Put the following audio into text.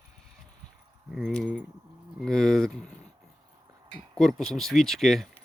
Корпусом свічки.